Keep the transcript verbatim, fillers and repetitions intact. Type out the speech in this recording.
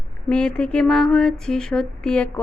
মেয়ে থেকে মা হয়েছি সত্যি এক।